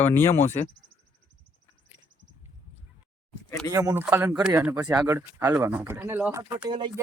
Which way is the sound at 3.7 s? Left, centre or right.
Centre.